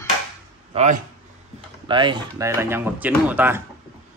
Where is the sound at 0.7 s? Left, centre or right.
Centre.